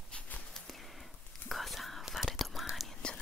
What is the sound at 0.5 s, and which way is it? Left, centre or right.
Whispering, centre.